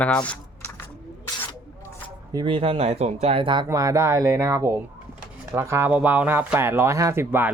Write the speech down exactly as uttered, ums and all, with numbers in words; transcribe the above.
นะครับ พี่ๆท่านไหนสนใจทักมาได้เลยนะครับผม ราคาเบาๆนะครับ แปดร้อยห้าสิบ บาท